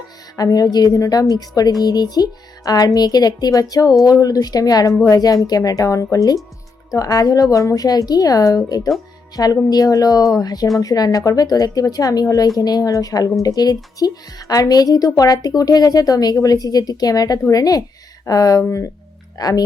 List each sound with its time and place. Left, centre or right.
0.3 s a woman's voice: left
19.4 s speech: left